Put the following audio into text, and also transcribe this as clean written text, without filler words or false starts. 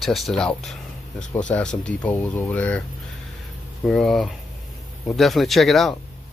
Test it out. They're supposed to have some deep holes over there. We'll definitely check it out.